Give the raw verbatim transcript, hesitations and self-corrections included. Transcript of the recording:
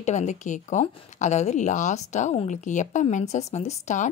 வந்து கேட்கும். அதாவது லாஸ்ட்டாக உங்களுக்கு எப்போ மென்சஸ் வந்து ஸ்டார்ட்.